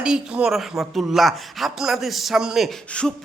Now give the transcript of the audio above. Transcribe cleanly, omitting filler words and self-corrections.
আলাইকুম রহমতুল্লাহ। আপনাদের সামনে।